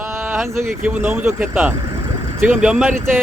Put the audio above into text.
아, 한숙이 기분 너무 좋겠다. 지금 몇 마리째?